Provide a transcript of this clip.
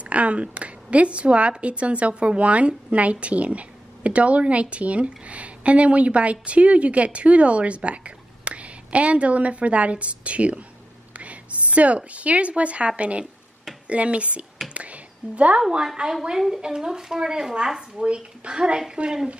This swap, it's on sale for $1.19, $1.19, and then when you buy two, you get $2 back. And the limit for that, it's 2. So here's what's happening. Let me see. That one, I went and looked for it last week, but I couldn't